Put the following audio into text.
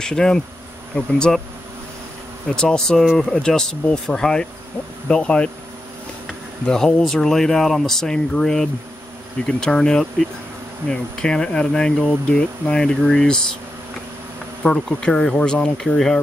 Push it in, opens up. It's also adjustable for height, belt height. The holes are laid out on the same grid. You can turn it, you know, can it at an angle, do it 90 degrees, vertical carry, horizontal carry, however.